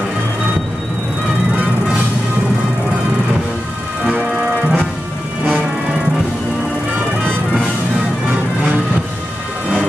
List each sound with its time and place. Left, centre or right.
4.1 s music: right